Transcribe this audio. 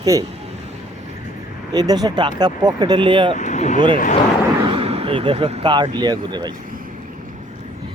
কে এই দেশে টাকা পকেটে লিয়া ঘুরে না, এই দেশে কার্ড লিয়া ঘুরে ভাই।